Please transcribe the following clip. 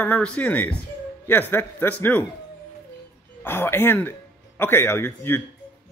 I remember seeing these. Yes, that's new. Oh, and okay, Al, you're.